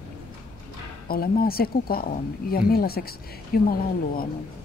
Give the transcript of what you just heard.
Olemaan se, kuka on ja millaiseksi Jumala on luonut.